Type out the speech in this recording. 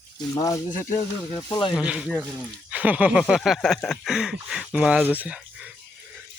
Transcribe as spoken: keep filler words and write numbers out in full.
মাছ দিছে পোলাই বিয়ে করবো। মাছ আছে।